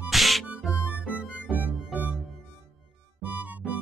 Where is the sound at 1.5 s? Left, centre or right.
Right.